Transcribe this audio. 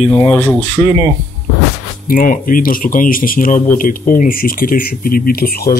Наложил шину, но видно, что конечность не работает полностью, и, скорее всего, перебита сухожилие.